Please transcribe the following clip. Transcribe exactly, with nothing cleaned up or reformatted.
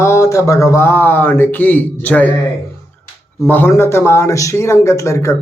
பகவான் கி ஜெய். மகோன்னதமான ஸ்ரீரங்கத்தில் இருக்க.